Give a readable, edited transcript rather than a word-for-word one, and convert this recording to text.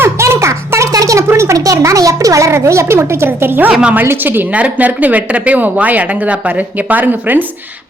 எனக்கா தனக்கு தனக்கு என்ன புருணி பண்ணிட்டே இருந்தா நான் எப்படி வளர்றது, எப்படி மொட்டு வைக்கிறது தெரியும்? ஏமா மல்லிச்செடி நறுக்கு நறுக்குன்னு வெட்டுறப்பே உன் வாய் அடங்குதா பாரு. இங்க பாருங்க ஃப்ரெண்ட்ஸ்,